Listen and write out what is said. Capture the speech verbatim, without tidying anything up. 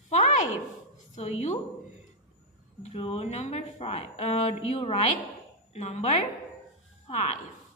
Five. So you draw number five. Uh, you write number five.